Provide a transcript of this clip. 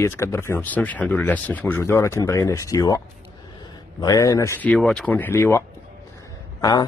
كضرب فيهم الشمس، الحمد لله الشمس موجودة، ولكن بغينا شتيوه، بغينا شتيوه تكون حليوه.